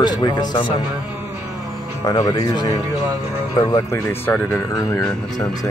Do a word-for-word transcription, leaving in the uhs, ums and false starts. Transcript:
First week of summer. Summer. I know, but they usually, Do a lot of the road but luckily they started it earlier. That's what I'm saying.